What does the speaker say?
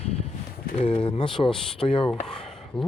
Насос стояв.